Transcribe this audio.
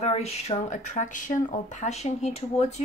Very strong attraction or passion here towards you.